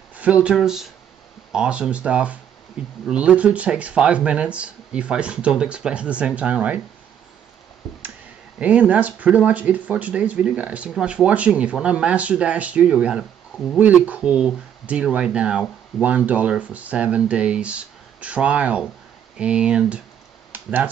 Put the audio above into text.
Filters, awesome stuff. It literally takes 5 minutes if I don't explain at the same time, right? And that's pretty much it for today's video, guys. Thank you much for watching. If you want to master Daz Studio, we had a really cool deal right now, $1 for 7 days trial. And that's